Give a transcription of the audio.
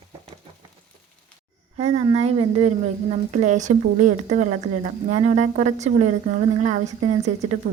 അത് നന്നായി വെന്ത് വരുമ്പോഴേക്കും നമുക്ക് ലേശം പുളി എടുത്ത് വെള്ളത്തിലിടാം. ഞാനിവിടെ കുറച്ച് പുളി എടുക്കുന്നുള്ളൂ, നിങ്ങൾ ആവശ്യത്തിനനുസരിച്ചിട്ട് പുളി.